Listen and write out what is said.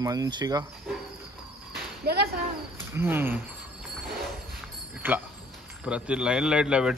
మంచిగా ఇట్లా ప్రతి లైన్లో ఇట్లా.